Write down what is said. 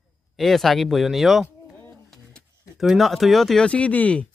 E sagi boyon iyo. Tui no, tuiyo sigidi.